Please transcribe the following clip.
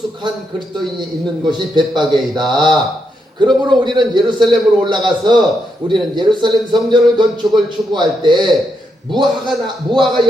한 그리스도인이 있는 곳이 벳바게이다. 그러므로 우리는 예루살렘으로 올라가서 우리는 예루살렘 성전을 건축을 추구할 때 무화과.